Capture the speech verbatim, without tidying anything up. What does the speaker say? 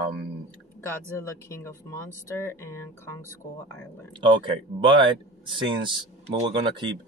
Um, Godzilla King of Monster and Kong Skull Island. Okay, but since we're gonna keep